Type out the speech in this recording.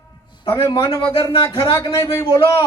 તમે મન વગરના ખરા કે નહીં ભાઈ? બોલો.